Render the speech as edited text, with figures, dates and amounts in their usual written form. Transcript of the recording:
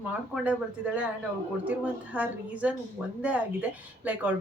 ಮಾಡ್ಕೊಂಡೇ ಬರ್ತಿದ್ದಾಳೆ. And ಅವ್ಳು ಕೊಡ್ತಿರುವಂತಹ reason ಒಂದೇ ಆಗಿದೆ, ಲೈಕ್ ಅವಳು.